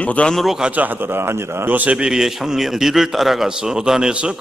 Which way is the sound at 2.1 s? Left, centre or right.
Centre.